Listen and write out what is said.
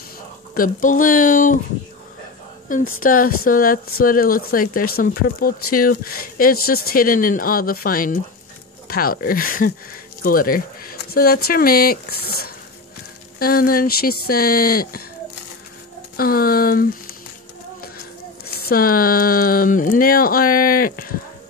The blue and stuff. So that's what it looks like. There's some purple too. It's just hidden in all the fine powder glitter. So that's her mix. And then she sent some nail art.